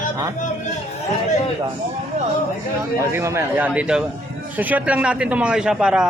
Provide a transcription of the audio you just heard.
Ha? O, sige mamaya. Yan, dito. So, shoot lang natin itong mga isa para.